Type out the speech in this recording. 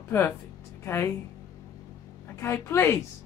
Perfect, okay? Okay, please.